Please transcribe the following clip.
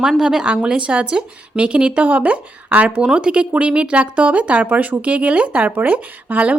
সমানভাবে আঙুলের সাহায্যে মেখে নিতে হবে। আর 15 থেকে 20 মিনিট রাখতে হবে। তারপরে শুকিয়ে গেলে তারপরে ভালো।